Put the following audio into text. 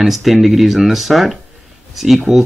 Minus 10 degrees on this side. It's equal